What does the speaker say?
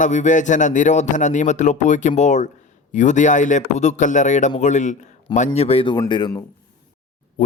വിവേചന നിരോധന നിയമത്തിൽ ഒപ്പുവെക്കുമ്പോൾ യൂദയായിലെ പുതുക്കല്ലറയുടെ മുകളിൽ മഞ്ഞ് പെയ്തുകൊണ്ടിരുന്നു.